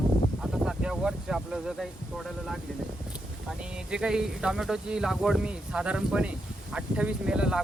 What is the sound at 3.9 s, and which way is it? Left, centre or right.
Speech, centre.